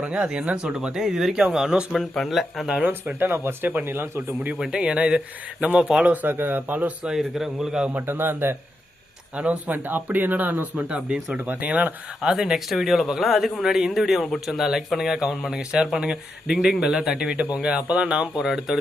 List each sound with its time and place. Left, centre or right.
0.0 s speech: right
1.9 s speech: centre
3.2 s speech: right
4.5 s speech: centre
6.2 s speech: right
6.7 s speech: right
7.2 s speech: centre
7.9 s speech: right
9.3 s speech: right
9.7 s speech: right
10.8 s speech: right
11.4 s speech: right
12.2 s speech: centre
18.4 s speech: centre